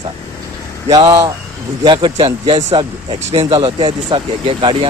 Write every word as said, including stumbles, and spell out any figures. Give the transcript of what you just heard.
ह्या भुरग्या कडच्यान ज्या दिसाक एक्सिडेंट जालो त्या दिसाक हेगे गाडयान.